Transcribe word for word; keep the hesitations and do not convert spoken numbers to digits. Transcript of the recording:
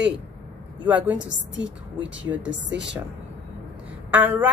You are going to stick with your decision. And right.